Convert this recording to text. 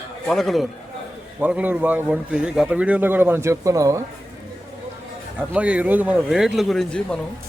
పొలకలూరు బాగా పండుతాయి. గత వీడియోలో కూడా మనం చెప్పుకున్నాము. అట్లాగే ఈరోజు మన రేట్ల గురించి మనం